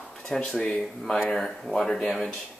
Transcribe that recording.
Potentially minor water damage.